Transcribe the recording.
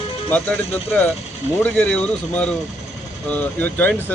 ಮಾತಾಡಿದ ನಂತರ ಮೂಡಿಗೆರೆಯವರು ಸುಮಾರು ಇವತ್ತು ಜಾಯಿಂಟ್.